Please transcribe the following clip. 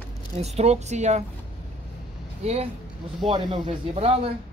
Інструкція. І в зборі ми вже зібрали.